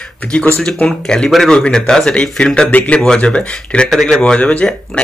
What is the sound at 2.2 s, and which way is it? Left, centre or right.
Speech, centre.